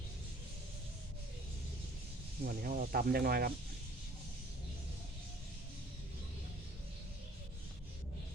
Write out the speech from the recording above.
วันนี้เราตำจังหน่อยครับ